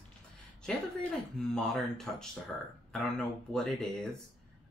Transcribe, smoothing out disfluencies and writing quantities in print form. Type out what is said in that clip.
She has a very like modern touch to her. I don't know what it is.